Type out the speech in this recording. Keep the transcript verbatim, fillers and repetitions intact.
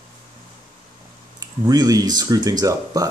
Really screwed things up, but.